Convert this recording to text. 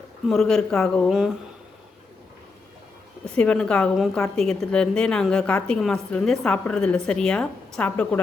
முருகருக்காகவும் சிவனுக்காகவும் கார்த்திகத்துலேருந்தே நாங்கள் கார்த்திகை மாதத்துலேருந்தே சாப்பிட்றதில்ல, சரியாக சாப்பிடக்கூடாது.